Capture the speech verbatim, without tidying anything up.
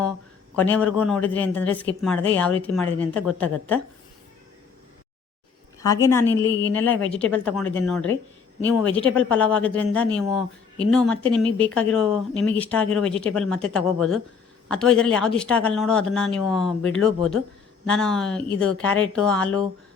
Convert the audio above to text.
ಕೊನೆವರೆಗೂ ನೋಡಿದ್ರಿ ಅಂತಂದರೆ ಸ್ಕಿಪ್ ಮಾಡದೆ ಯಾವ ರೀತಿ ಮಾಡಿದ್ದೀನಿ ಅಂತ ಗೊತ್ತಾಗುತ್ತೆ. ಹಾಗೆ ನಾನಿಲ್ಲಿ ಏನೆಲ್ಲ ವೆಜಿಟೇಬಲ್ ತೊಗೊಂಡಿದ್ದೀನಿ ನೋಡಿರಿ. ನೀವು ವೆಜಿಟೇಬಲ್ ಪಲಾವ್ ಆಗಿದ್ರಿಂದ ನೀವು ಇನ್ನೂ ಮತ್ತೆ ನಿಮಗೆ ಬೇಕಾಗಿರೋ, ನಿಮಗೆ ಇಷ್ಟ ಆಗಿರೋ ವೆಜಿಟೇಬಲ್ ಮತ್ತೆ ತೊಗೋಬೋದು. ಅಥವಾ ಇದರಲ್ಲಿ ಯಾವ್ದು ಇಷ್ಟ ಆಗಲ್ಲ ನೋಡೋ ಅದನ್ನು ನೀವು ಬಿಡ್ಲೂಬೋದು. ನಾನು ಇದು ಕ್ಯಾರೆಟು, ಆಲೂ.